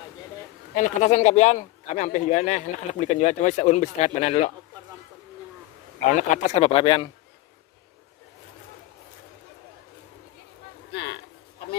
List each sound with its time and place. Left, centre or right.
0.7 s speech: left
6.1 s speech: left